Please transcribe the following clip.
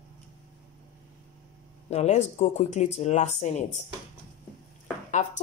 Now let's go quickly to lasing it. I've